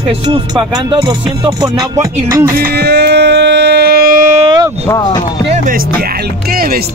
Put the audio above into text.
Jesús, pagando 200 con agua y luz. ¡Qué bestial! ¡Qué bestial!